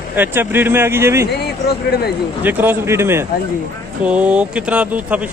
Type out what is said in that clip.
HF breed में आ गई ये भी? नहीं, क्रॉस ब्रीड में जी। ये क्रॉस ब्रीड में है। हाँ जी। तो कितना दूध था?